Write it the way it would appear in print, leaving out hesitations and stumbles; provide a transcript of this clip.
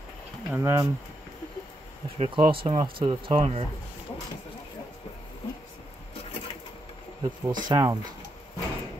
And then if you're close enough to the toner, it will sound.